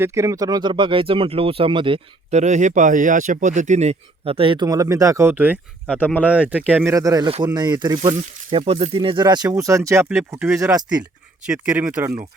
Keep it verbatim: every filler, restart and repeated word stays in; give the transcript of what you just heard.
शेतकरी मित्रांनो, जर बघायचं म्हटलं ऊसामध्ये तर हे पहा, हे अशा पद्धतीने आता हे तुम्हाला मी दाखवतोय. आता मला इथं कॅमेरा धरायला कोण नाही, तरी पण या पद्धतीने जर असे ऊसांचे आपले फुटवे जर असतील शेतकरी मित्रांनो.